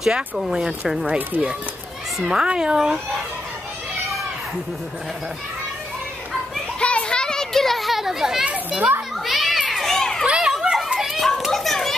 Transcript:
Jack-o'-lantern right here. Smile. Hey, how did they get ahead of us? What? Wait, I want to see.